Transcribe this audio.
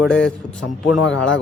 ಗೋಡೆ ಸಂಪೂರ್ಣವಾಗಿ ಹಾಳಾಗಿ.